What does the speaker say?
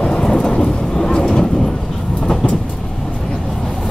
(no speech)